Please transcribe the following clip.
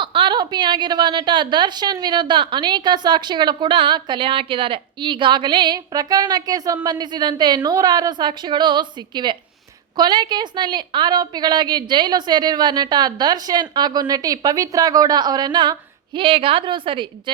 ಆರೋಪಿಯಾಗಿರುವ ನಟ ದರ್ಶನ್ ವಿರುದ್ಧ ಅನೇಕ ಸಾಕ್ಷಿಗಳು ಕೂಡ ಕಲೆ ಹಾಕಿದ್ದಾರೆ. ಈಗಾಗಲೇ ಪ್ರಕರಣಕ್ಕೆ ಸಂಬಂಧಿಸಿದಂತೆ ನೂರಾರು ಸಾಕ್ಷಿಗಳು ಸಿಕ್ಕಿವೆ. ಕೊಲೆ ಕೇಸ್ನಲ್ಲಿ ಆರೋಪಿಗಳಾಗಿ ಜೈಲು ಸೇರಿರುವ ನಟ ದರ್ಶನ್ ಹಾಗೂ ನಟಿ ಪವಿತ್ರ ಗೌಡ ಅವರನ್ನ ಹೇಗಾದರೂ ಸರಿ.